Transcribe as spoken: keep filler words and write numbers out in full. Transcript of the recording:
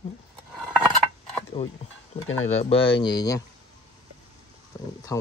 Ui, cái này là B nhì nha. Thông.